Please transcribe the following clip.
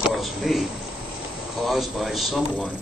Caused me, caused by someone.